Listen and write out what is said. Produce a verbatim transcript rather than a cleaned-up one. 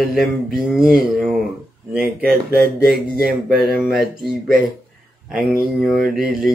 Lambingin, oh. Nakatadag yan para matibay ang inyong.